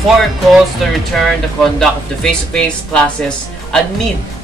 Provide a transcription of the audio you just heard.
For calls to return the conduct of the face-to-face classes amid